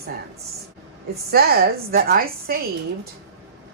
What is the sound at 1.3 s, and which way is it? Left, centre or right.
Speech, right.